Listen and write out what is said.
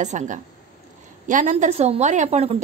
सांगा. यानंतर सोमवारी आपण कोणते